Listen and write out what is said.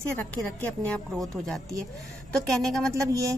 रखे रखे अपने आप ग्रोथ हो जाती है। तो कहने का मतलब ये है।